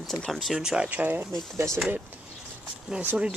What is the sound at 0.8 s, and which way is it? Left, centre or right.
Speech, right.